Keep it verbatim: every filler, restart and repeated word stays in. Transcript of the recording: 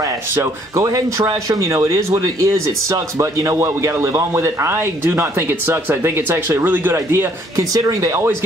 So go ahead and trash them. You know, it is what it is. It sucks, but you know what? We got to live on with it. I do not think it sucks. I think it's actually a really good idea, considering they always get